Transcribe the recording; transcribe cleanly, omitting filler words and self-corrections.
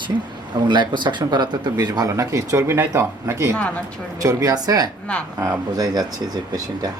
এবং লাইপোসাকশন করাতে তো বেশ ভালো নাকি? চর্বি নাই তো নাকি? না না, চর্বি আছে? না। বোঝাই যাচ্ছে যে পেশেন্টটা।